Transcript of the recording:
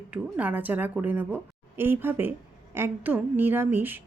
একটু নাড়াচাড়া করে নেব। এইভাবে একদম নিরামিষ।